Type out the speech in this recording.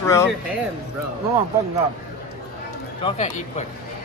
Use your hands, bro. No, I'm fucking up. Y'all can't eat quick.